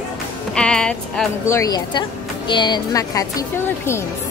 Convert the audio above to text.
At Glorietta in Makati, Philippines.